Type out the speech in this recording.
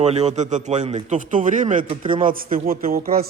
Вот этот лайник, то в то время, это 13-й год его красили.